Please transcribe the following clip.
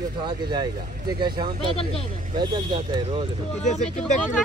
उठा के जाएगा। ठीक है, शाम तक पैदल जाएगा। पैदल जाता है रोज। इधर से कितना?